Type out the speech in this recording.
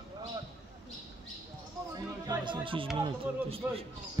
Mai sunt 5 minute, nu știu ce.